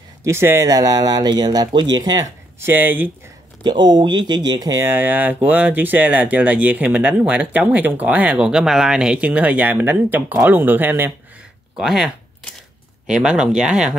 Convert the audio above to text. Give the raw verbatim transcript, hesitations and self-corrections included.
Chữ C là là là là, là của Việt ha. C với chữ U với chữ Việt thì của chữ C là là Việt thì mình đánh ngoài đất trống hay trong cỏ ha. Còn cái Malai này chân nó hơi dài, mình đánh trong cỏ luôn được ha anh em. Cỏ ha. Thì bán đồng giá ha.